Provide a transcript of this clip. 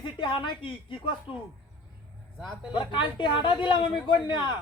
টেহা নাই কি কি কস তুই? তোর কাল টেহাটা দিলাম আমি কন্যা।